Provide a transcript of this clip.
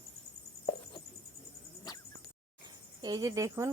এই যে দেখুন।